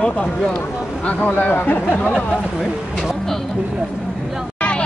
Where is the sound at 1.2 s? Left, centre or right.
Left.